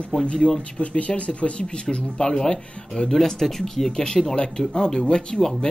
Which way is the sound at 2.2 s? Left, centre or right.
Left.